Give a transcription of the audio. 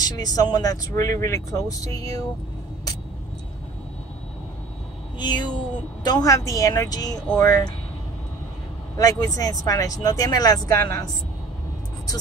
Especially someone that's really, really close to you. You don't have the energy, or like we say in Spanish, no tiene las ganas to